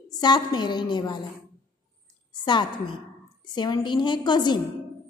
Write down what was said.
साथ में रहने वाला, साथ में। 17 है कजिन।